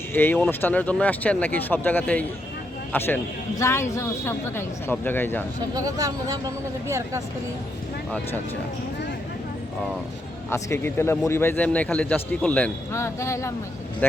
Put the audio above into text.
এই অনুষ্ঠানের জন্য আসছেন নাকি সব জায়গাতেই আসেন? যাই, সব জায়গায় যাই। সব জায়গায় যান। সব জায়গায় যাওয়ার মধ্যে আমরা মনে করি বিয়ার কাজ করি। আচ্ছা আচ্ছা। ও, আজকে কি তাহলে মুড়ি ভাই এমনি খালি জাস্ট কি করলেন? হ্যাঁ, দেখাইলাম।